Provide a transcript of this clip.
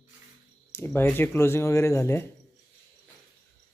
बाहेरची क्लोजिंग वगैरे झाले.